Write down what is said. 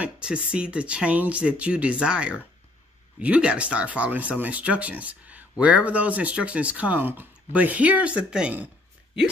To see the change that you desire, you got to start following some instructions, wherever those instructions come. But here's the thing. You